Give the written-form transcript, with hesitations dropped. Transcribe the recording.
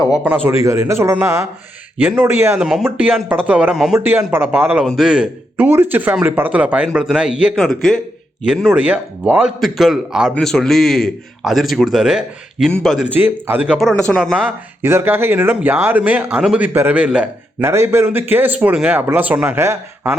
ஓப்பனாக சொல்லியிருக்காரு. என்ன சொல்கிறேன்னா, என்னுடைய அந்த மம்முட்டியான் படத்தில் வர மம்முட்டியான் பட பாடலை வந்து டூரிஸ்ட் ஃபேமிலி படத்தில் பயன்படுத்தின இயக்குனருக்கு என்னுடைய வாழ்த்துக்கள் அப்படின்னு சொல்லி அதிர்ச்சி கொடுத்தாரு. இன்ப அதிர்ச்சி. அதுக்கப்புறம் என்ன சொன்னார்னா, இதற்காக என்னிடம் யாருமே அனுமதி பெறவே இல்லை. நிறைய பேர் வந்து கேஸ் போடுங்க அப்படிலாம் சொன்னாங்க. ஆனால்